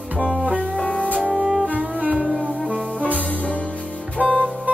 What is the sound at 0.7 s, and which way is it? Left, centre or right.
Music, left.